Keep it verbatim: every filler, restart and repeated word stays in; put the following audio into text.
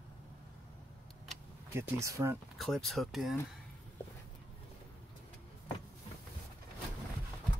Get these front clips hooked in.